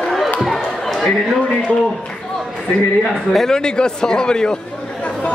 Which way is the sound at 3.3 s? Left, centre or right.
Centre.